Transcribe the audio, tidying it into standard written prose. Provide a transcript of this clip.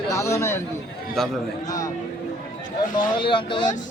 দাদা নাই আর কি। দাদা নেই। হ্যাঁ, নোয়াখালী আঙ্কেল।